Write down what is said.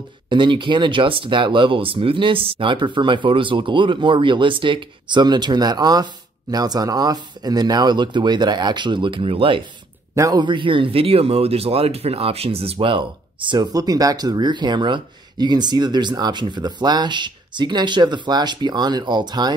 And then you can adjust that level of smoothness. Now I prefer my photos to look a little bit more realistic, so I'm going to turn that off. Now it's on off, and then now I look the way that I actually look in real life. Now over here in video mode, there's a lot of different options as well. So flipping back to the rear camera, you can see that there's an option for the flash. So you can actually have the flash be on at all times.